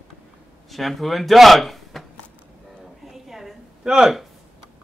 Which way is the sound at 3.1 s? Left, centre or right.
Centre.